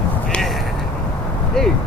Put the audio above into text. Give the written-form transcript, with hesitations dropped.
Hey.